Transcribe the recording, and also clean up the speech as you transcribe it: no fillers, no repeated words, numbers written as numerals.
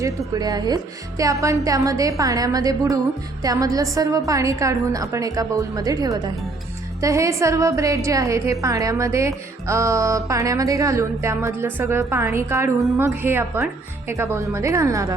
जे तुकडे आहेत ते आपण त्यामध्ये पाण्यामध्ये बुडवून त्यामधलं सर्व पाणी काढून आपण एका बाउलमध्ये ठेवत आहे. तर हे सर्व ब्रेड जे आहेत हे पाण्यामध्ये घालून त्यामधलं सगळं पाणी काढून मग हे आपण एका बाउलमध्ये घालणार आहोत.